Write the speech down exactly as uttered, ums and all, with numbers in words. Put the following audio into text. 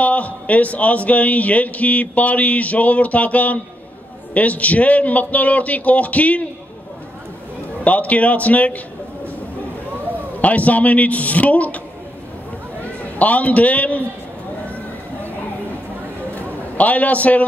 Այս ազգային երգի, պարի, ժողովրդական, այս ջերմ մթնոլորտի կողքին պատկերացնեք այս ամենից զուրկ, անդեմ, այլասերված։